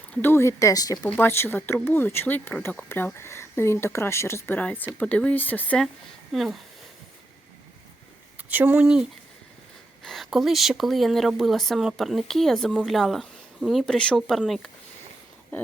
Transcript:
Дуги теж я побачила трубу, ну чоловік, правда, купляв, ну він то краще розбирається. Подивився, все. Ну, чому ні? Коли я не робила сама парники, я замовляла, мені прийшов парник.